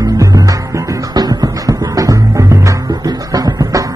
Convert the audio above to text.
(no speech)